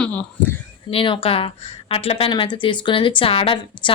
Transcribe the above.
నేను ఒక అట్ల పెనం అయితే తీసుకునేది. చాడ.